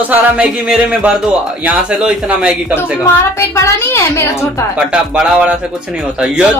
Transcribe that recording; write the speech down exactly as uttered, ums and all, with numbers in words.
सारा मैगी मेरे में भर दो, यहाँ से लो इतना मैगी कम से कम। तुम्हारा पेट बड़ा नहीं है, मेरा छोटा है। बटा बड़ा बड़ा से कुछ नहीं होता। ये।